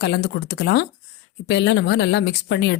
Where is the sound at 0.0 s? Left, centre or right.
Left.